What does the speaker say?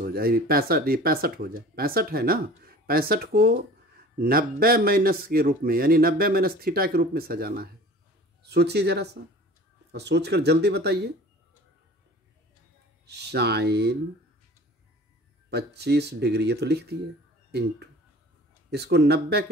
हो जाए, 65, ये 65 हो जाए, 65 है ना, 65 को 90 माइनस के रूप में यानी 90 माइनस थीटा के रूप में सजाना है। सोचिए जरा सा और सोचकर जल्दी बताइए। साइन 25 डिग्री ये तो लिख दिए, इंटू इसको 90 के।